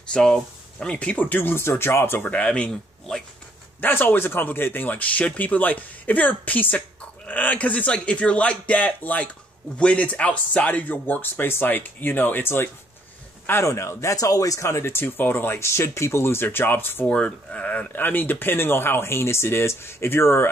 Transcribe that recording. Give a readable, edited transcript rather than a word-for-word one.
So, I mean, people do lose their jobs over that. I mean, like, that's always a complicated thing. Like, should people, like, if you're a piece of, because it's like, if you're like that, like, when it's outside of your workspace, like, you know, it's like, I don't know. That's always kind of the twofold of, like, should people lose their jobs for? I mean, depending on how heinous it is. If you're